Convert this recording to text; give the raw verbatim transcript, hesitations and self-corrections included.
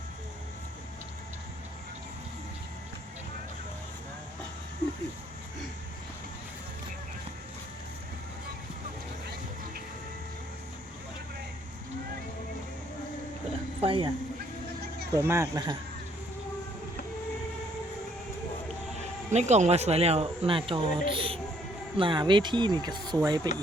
ไฟอ่ะ สวยมากนะคะ ในกล่องว่าสวยแล้ว หน้าจอ หน้าเวทีนี่ก็สวยไปอีก